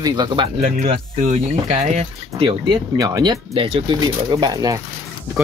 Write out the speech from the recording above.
Quý vị và các bạn lần lượt từ những cái tiểu tiết nhỏ nhất để cho quý vị và các bạn là có.